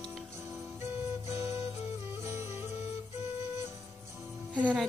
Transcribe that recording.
And then I